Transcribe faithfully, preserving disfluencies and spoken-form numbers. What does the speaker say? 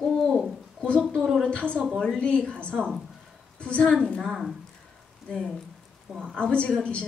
꼭 고속도로를 타서 멀리 가서 부산이나 네, 뭐 아버지가 계신.